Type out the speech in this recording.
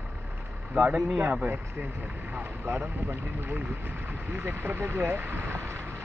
Garden नहीं है यहाँ पे? एक्सटेंशन, हाँ, गार्डन को कंटिन्यू वही है। 30 हेक्टर पे जो है।